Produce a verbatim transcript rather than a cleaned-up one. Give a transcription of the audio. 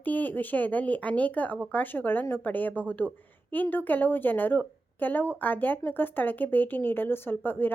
ವಿಷಯದಲ್ಲಿ ಅನೇಕ ಅವಕಾಶಗಳನ್ನು ಪಡೆಯಬಹುದು. ಇಂದು ಕೆಲವು ಜನರು ಕೆಲವು ಆಧ್ಯಾತ್ಮಿಕ ಸ್ಥಳಕ್ಕೆ ಭೇಟಿ ನೀಡಲು ಸ್ವಲ್ಪ ವಿರಾಮ.